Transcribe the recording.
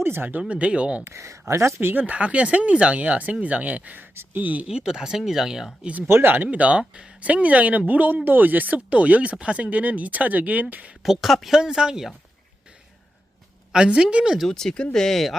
물이 잘 돌면 돼요. 알다시피 이건 다 그냥 생리장애야. 생리장애. 이것도 다 생리장애야. 이 지금 벌레 아닙니다. 생리장애는 물 온도, 이제 습도, 여기서 파생되는 2차적인 복합 현상이야. 안 생기면 좋지. 근데.